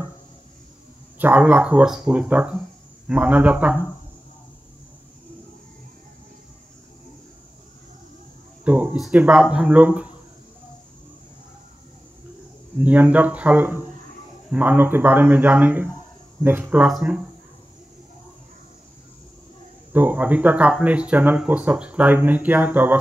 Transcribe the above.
4 लाख वर्ष पूर्व तक माना जाता है। तो इसके बाद हम लोग निएंडरथल मानव के बारे में जानेंगे नेक्स्ट क्लास में। तो अभी तक आपने इस चैनल को सब्सक्राइब नहीं किया है तो अवश्य।